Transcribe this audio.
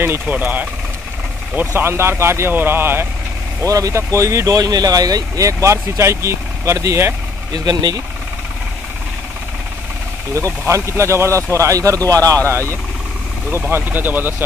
नहीं छोड़ रहा है और शानदार कार्य हो रहा है। और अभी तक कोई भी डोज नहीं लगाई गई, एक बार सिंचाई की कर दी है इस गन्ने की। ये देखो भान कितना ज़बरदस्त हो रहा है, इधर दोबारा आ रहा है ये देखो भान कितना ज़बरदस्त।